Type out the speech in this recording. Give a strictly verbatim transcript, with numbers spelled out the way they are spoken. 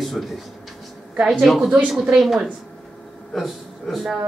Sute. Că aici eu... e cu doi și cu trei mulți. În,